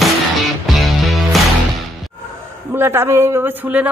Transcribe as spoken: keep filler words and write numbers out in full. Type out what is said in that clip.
মূলাটা আমি এইভাবে ছুলে।